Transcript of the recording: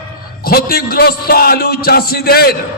ক্ষতিগ্রস্ত আলু চাষিদের।